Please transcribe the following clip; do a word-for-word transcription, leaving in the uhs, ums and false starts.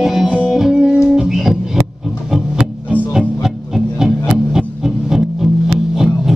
That's so funny when the other happens. Wow.